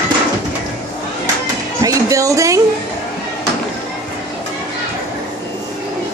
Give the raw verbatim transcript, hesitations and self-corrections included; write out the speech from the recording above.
Are you building?